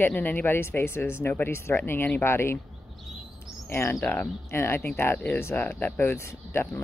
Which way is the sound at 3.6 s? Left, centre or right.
Left.